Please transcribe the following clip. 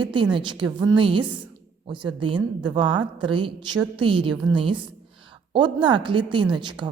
Клітиночки вниз. Ось 1, 2, 3, 4 вниз. Одна клітиночка.